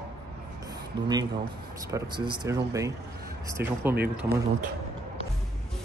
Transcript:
Domingão. Espero que vocês estejam bem. Estejam comigo, tamo junto.